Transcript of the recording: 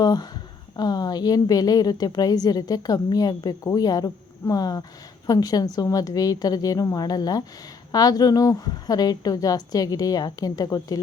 ಏನು ಬೆಲೆ ಇರುತ್ತೆ, ಪ್ರೈಸ್ ಇರುತ್ತೆ, ಕಮ್ಮಿ ಆಗಬೇಕು. ಯಾರು ಫಂಕ್ಷನ್ಸು, ಮದುವೆ ಈ ಥರದ್ದೇನು ಮಾಡಲ್ಲ. ಆದ್ರೂ ರೇಟು ಜಾಸ್ತಿ ಆಗಿದೆ, ಯಾಕೆ ಅಂತ ಗೊತ್ತಿಲ್ಲ.